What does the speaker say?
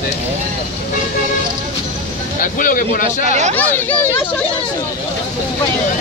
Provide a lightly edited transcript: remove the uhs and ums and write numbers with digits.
Calculo que por allá.